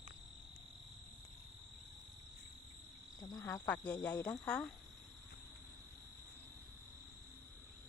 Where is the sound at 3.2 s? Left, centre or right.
Left.